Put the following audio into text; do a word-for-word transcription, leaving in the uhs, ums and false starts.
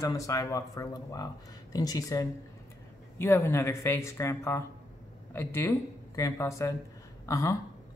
On the sidewalk for a little while. Then she said, "You have another face, Grandpa." "I do?" Grandpa said. "Uh-huh."